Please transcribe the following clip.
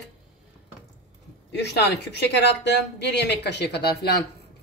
3 tane küp şeker attım. 1 yemek kaşığı kadar falan.